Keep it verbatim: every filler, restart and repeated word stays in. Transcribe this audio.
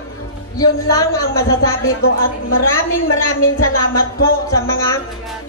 Yun lang ang masasabi ko at maraming maraming salamat po sa mga.